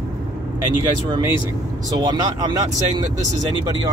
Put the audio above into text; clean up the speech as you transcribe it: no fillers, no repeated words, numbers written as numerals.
And you guys were amazing. So I'm not saying that this is anybody